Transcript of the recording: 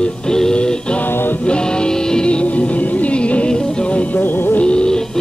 Please don't go.